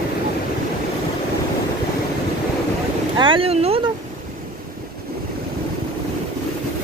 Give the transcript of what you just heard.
Hágale un nudo.